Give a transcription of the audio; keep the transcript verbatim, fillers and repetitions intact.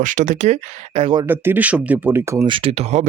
দশটা থেকে এগারোটা তিরিশ অবধি পরীক্ষা অনুষ্ঠিত হবে।